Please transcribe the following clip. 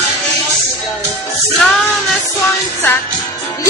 W stronę słońca.